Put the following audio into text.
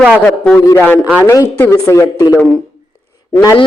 போகிறான் அனைத்து விஷயத்திலும். நல்ல.